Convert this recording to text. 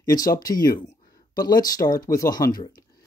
It's up to you, but let's start with 100.